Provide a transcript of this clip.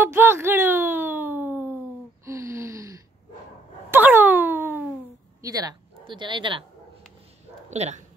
पकड़ो पकड़ो, इधर आ तू, जरा इधर आ, इधर आ।